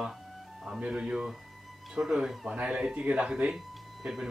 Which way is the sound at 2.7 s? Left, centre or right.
Centre.